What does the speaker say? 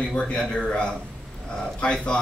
Working under Python.